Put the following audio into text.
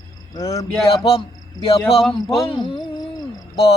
เบียร์พร้อม เบียร์พร้อมพงษ์บ่